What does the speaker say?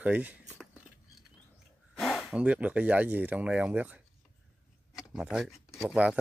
Khỉ. Không biết được cái giải gì trong đây không biết. Mà thấy vất vả.